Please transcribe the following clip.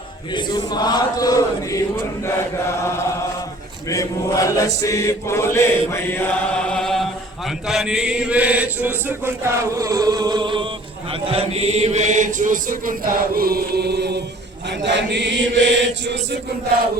యేసు మాతో నీవుండగా మేము అలసి పోలేమయ్యా. అంత నీవే చూసుకుంటావు, అంత నీవే చూసుకుంటావు, అంత నీవే చూసుకుంటావు.